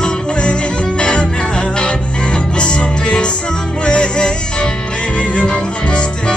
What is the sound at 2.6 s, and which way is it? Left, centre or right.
Music, left.